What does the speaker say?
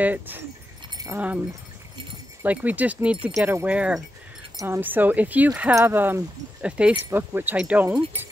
Like, we just need to get aware. So if you have a Facebook, which I don't,